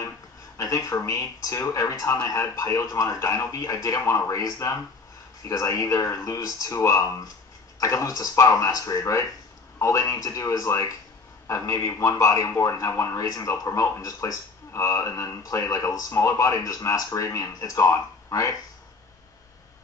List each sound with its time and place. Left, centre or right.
0.6 s speech: left